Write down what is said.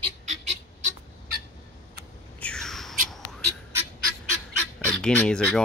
Our guineas are going.